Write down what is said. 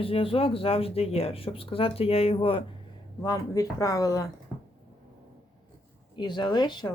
Зв'язок завжди є. Щоб сказати, я його вам відправила і залишила.